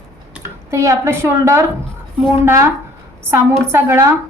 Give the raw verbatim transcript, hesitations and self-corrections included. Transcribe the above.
तर हे आपलं शोल्डर, मोंढा, समोरचा गळा.